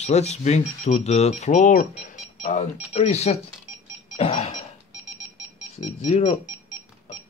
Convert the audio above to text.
Let's bring to the floor and reset. Set 0.